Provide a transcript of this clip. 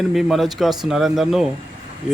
నేను మీ మనోజ్ కార్స్ నరేందర్ను.